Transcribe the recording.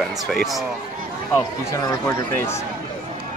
Ben's face. Oh, he's gonna record your face.